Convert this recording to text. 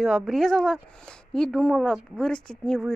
Обрезала и думала, вырастет, не вырастет.